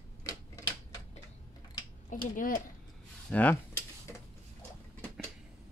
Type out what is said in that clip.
I can do it. Yeah.